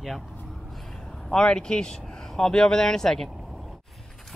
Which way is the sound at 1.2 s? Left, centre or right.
Centre.